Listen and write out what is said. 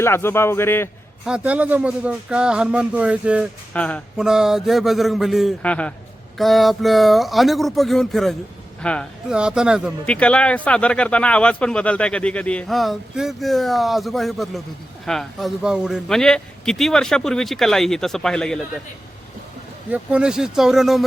आजोबा वगैरे? हा, त्याला जमत होतं. काय हनुमान व्हायचे, हा हा पुन्हा जय बजरंग बली, हा हा काय आपलं अनेक रूप घेऊन फिरायचे. तर आता नाही जमत. ती कला सादर करताना आवाज पण बदलताय कधी कधी. हा, ते ते आजोबा हे बदलत होते. आजोबा, वडील. म्हणजे किती वर्षापूर्वीची कला आहे ही तसं पाहायला गेलं तर? 1994.